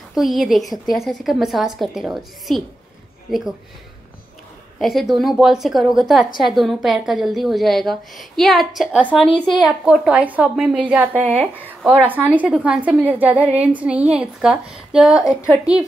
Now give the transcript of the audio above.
तो ये देख सकते हो, ऐसे ऐसे का मसाज करते रहो। सी देखो, ऐसे दोनों बॉल से करोगे तो अच्छा है, दोनों पैर का जल्दी हो जाएगा। ये अच्छा आसानी से आपको टॉय शॉप में मिल जाता है और आसानी से दुकान से मिल, ज़्यादा रेंज नहीं है इसका। जो 30।